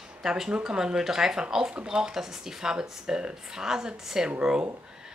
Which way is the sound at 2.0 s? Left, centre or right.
Centre.